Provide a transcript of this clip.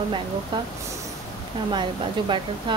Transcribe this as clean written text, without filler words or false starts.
Mango का हमारे पास जो बैटर था।